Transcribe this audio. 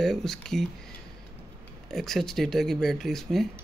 है उसकी XH data की बैटरी इसमें।